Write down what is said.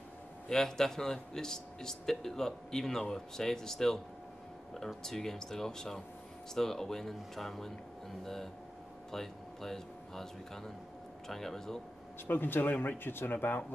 Yeah, definitely. Look, even though we're saved, there's still 2 games to go, so still got to win and try and win and play as hard as we can and try and get a result. Spoken to Leam Richardson about